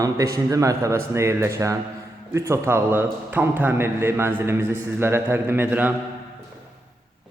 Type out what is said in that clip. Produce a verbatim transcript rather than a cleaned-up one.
beşinci mərtəbəsində yerləşən üç otaqlı, tam təmirli mənzilimizi sizlərə təqdim edirəm.